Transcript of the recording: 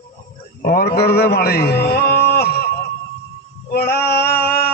ઓર કર દે માળી. વડા.